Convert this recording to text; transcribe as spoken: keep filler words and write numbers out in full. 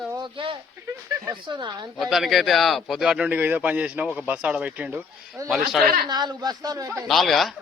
Okay, వస్తున్నా. మొత్తానికైతే ఆ, పొద్దుగాటి నుండి ఇదే పని చేసినాం. ఒక బస్సు ఆడ పెట్టిండు, మళ్ళీ స్టార్ట్. నాలుగు బస్తాలు పెట్టేసి. నాలుగా?